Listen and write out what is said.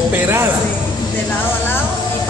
Operada. Sí, de lado a lado y